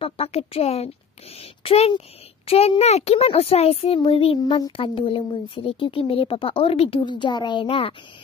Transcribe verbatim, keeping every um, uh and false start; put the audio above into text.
पापा के train train train ना किमान ओसरा ऐसे मैं भी इमान कांदिबले मन से, क्योंकि मेरे पापा और भी दूर जा रहे हैं ना।